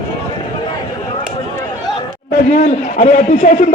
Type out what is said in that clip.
येईल आणि अतिशय सुंदर.